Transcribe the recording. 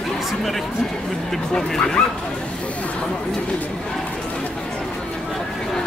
Sind wir recht gut mit dem Vormehl, ne?